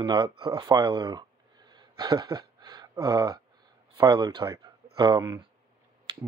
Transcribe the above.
Not a phylotype.